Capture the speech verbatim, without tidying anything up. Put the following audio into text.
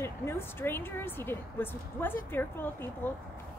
No strangers. He didn't was wasn't fearful of people.